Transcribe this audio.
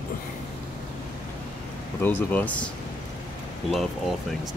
For those of us who love all things